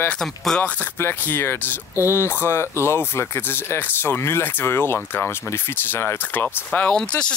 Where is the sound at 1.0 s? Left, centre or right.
Left.